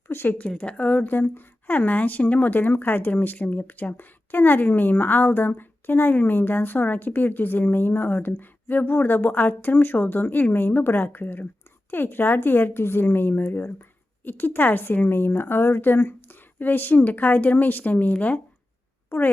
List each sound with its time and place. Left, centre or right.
0.1 s a sound: left
0.3 s a woman's voice: left
19.1 s speech: left